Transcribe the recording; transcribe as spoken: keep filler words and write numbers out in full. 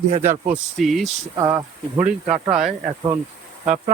দুই হাজার পঁচিশ। ঘড়ির কাঁটায় এখন।